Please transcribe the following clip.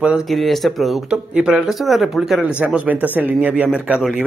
Puede adquirir este producto y para el resto de la República realizamos ventas en línea vía Mercado Libre.